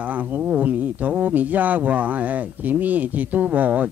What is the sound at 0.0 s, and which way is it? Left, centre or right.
Speech, right.